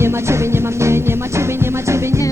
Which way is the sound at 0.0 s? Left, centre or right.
Right.